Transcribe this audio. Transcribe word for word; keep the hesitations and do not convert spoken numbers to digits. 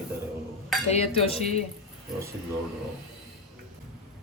ಇದ್ದಾರೆ ಅವರು. ಕೈ ಎತ್ತಿ ಯೋಶಿ. ಯೋಶಿ ಗೌಡರು.